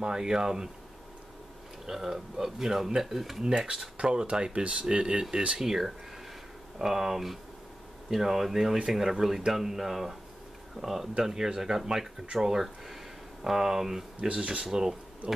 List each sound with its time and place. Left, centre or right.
0.0 s speech: centre
1.9 s speech: centre
4.0 s speech: right
5.6 s speech: centre
14.2 s speech: right
14.6 s speech: centre